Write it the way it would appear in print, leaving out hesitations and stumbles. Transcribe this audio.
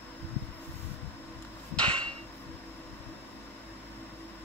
(no speech)